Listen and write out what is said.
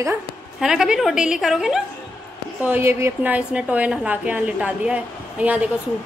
है ना, कभी रोज डेली करोगे ना। तो ये भी अपना इसने टोए नहला के यहाँ लिटा दिया है। यहाँ देखो सूट।